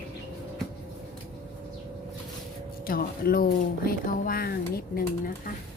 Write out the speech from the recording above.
เจาะรูให้เขาว่างนิดนึงนะคะ